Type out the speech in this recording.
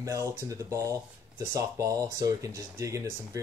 Melt into the ball. It's a soft ball, so it can just dig into some very